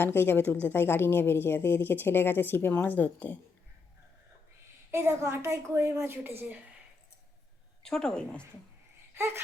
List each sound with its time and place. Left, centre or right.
0.0 s a woman's voice: left
4.9 s a woman's voice: right
7.9 s speech: centre
9.1 s a sound: right